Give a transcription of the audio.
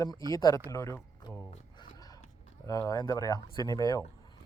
ഈ തരത്തിലൊരു എന്താ പറയുക, സിനിമയോ.